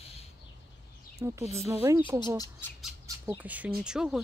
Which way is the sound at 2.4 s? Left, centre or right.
Centre.